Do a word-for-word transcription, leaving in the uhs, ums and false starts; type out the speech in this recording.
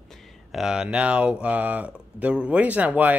Uh, now, uh, the reason why